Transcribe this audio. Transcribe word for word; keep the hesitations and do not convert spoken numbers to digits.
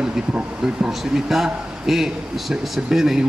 Di, pro, di prossimità e se, sebbene in